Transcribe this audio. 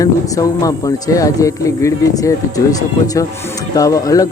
આનંદ ઉત્સવમાં પણ છે. આજે એટલી ગીર્દી છે, તો જોઈ શકો છો. તો આવા અલગ.